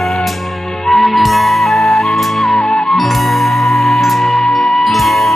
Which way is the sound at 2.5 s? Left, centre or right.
Centre.